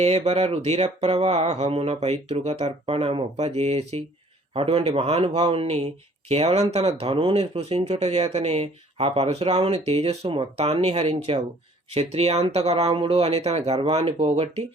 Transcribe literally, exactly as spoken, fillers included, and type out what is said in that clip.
కళేబర రుధిర ప్రవాహమున పైతృక తర్పణమొప్పజేసి. అటువంటి మహానుభావుణ్ణి కేవలం తన ధనువుని స్పృశించుట చేతనే ఆ పరశురాముని తేజస్సు మొత్తాన్ని హరించావు. క్షత్రియాంతక రాముడు అని తన గర్వాన్ని పోగొట్టి.